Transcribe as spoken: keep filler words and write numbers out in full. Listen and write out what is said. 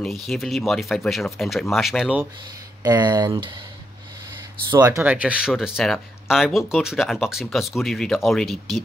A heavily modified version of Android Marshmallow, and so I thought I'd just show the setup. I won't go through the unboxing because Goody Reader already did.